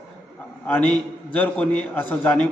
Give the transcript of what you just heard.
आणि जर कोणी असं जाणीव.